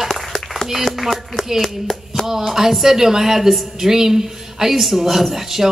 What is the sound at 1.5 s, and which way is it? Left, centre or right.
Speech, centre.